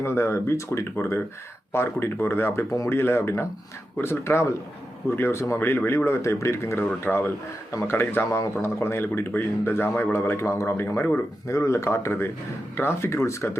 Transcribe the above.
இந்த பீச் கூட்டிகிட்டு போகிறது, பார்க் கூட்டிகிட்டு போகிறது. அப்படி போக முடியலை அப்படின்னா ஒரு சில ட்ராவல், ஊருக்குள்ளே ஒரு சும்மா வெளியில் வெளி உலகத்தை எப்படி இருக்குங்கிற ஒரு ட்ராவல். நம்ம கடைக்கு ஜாமான் வாங்க போகிறோம், அந்த குழந்தைங்களை கூட்டிகிட்டு போய் இந்த ஜாமான் இவ்வளோ விலைக்கு வாங்குறோம் அப்படிங்கிற மாதிரி ஒரு நிகழ்வுகளை காட்டுறது, டிராஃபிக் ரூல்ஸ் கற்றுக்.